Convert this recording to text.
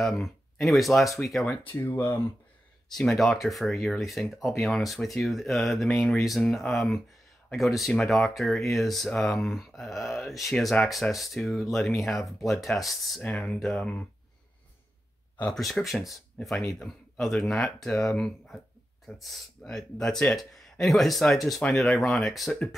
Anyways, last week I went to see my doctor for a yearly thing. I'll be honest with you. The main reason I go to see my doctor is she has access to letting me have blood tests and prescriptions if I need them. Other than that, that's it. Anyways, I just find it ironic. So,